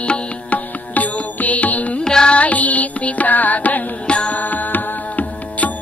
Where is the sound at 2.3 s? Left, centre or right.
Left.